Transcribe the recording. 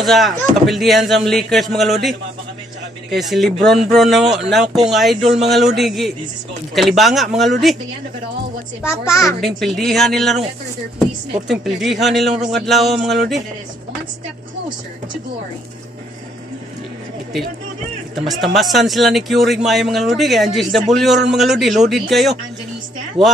Sa kapildihan sa Lakers, mga lodi. Kay si LeBron Bron na akong idol, mga lodi, kalibanga, mga lodi. Papa. Kurting pildihan nila rong. Kurting pildihan nila rong adlaw, mga lodi. One step closer to glory. Tamas-tamasan sila ni Curry maayo, mga lodi, kay ang GSW ron, mga lodi, loaded kayo.